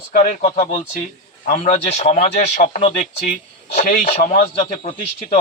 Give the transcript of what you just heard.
সংস্কারের কথা বলছি, আমরা যে সমাজের স্বপ্ন দেখছি, সেই সমাজ যাতে প্রতিষ্ঠিত।